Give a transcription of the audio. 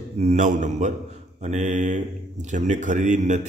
9 number. અને જેમને ખરીદી નથી.